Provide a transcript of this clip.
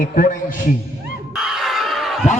79.